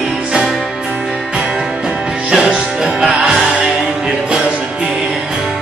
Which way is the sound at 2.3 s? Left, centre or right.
Right.